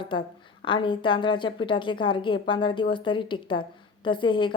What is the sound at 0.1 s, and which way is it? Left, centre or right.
A woman's voice, centre.